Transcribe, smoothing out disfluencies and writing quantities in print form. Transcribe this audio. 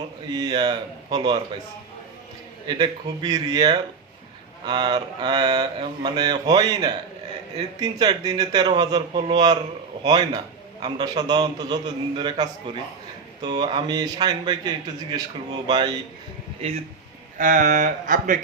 Follower পাইছে। এটা খুবই রিয়াল। আর মানে হয়ই না, এই 3-4 দিনে 13,000 ফলোয়ার হয় না। আমরা সাধারণত যতদিন ধরে কাজ করি। তো আমি শাহিন ভাইকে একটু জিজ্ঞেস করবো, ভাই এই যে আপনি।